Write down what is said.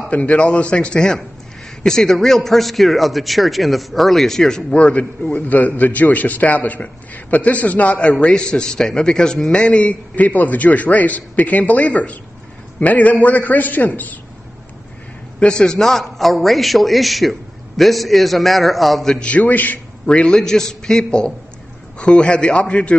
And did all those things to him. You see, the real persecutor of the church in the earliest years were the Jewish establishment. But this is not a racist statement because many people of the Jewish race became believers. Many of them were the Christians. This is not a racial issue. This is a matter of the Jewish religious people who had the opportunity to